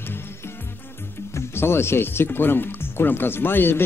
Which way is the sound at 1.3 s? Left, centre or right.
Left.